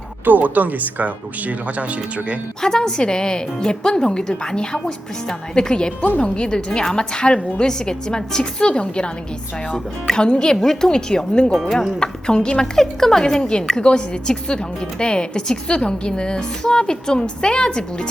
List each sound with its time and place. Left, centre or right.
0.3 s speech: right
2.6 s a woman's voice: left
8.5 s a woman's voice: left
9.7 s a woman's voice: left
11.6 s speech: centre
11.9 s a woman's voice: left
12.7 s a woman's voice: centre; by 18.1 s left